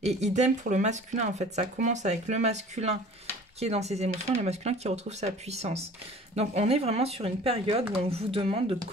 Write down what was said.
Et idem pour le masculin, en fait. Ça commence avec le masculin qui est dans ses émotions et le masculin qui retrouve sa puissance. Donc, on est vraiment sur une période où on vous demande de